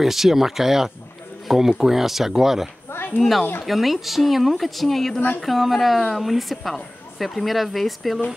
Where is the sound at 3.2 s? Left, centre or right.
Centre.